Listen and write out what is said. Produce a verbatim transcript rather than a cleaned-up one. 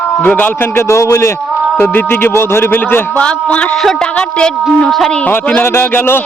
গার্লফ্রেন্ডকে দেবো বলে, তো দিতে গিয়ে বউ ধরে ফেলেছে। বা পাঁচশো টাকা সরি। আমার তিন হাজার টাকা গেল।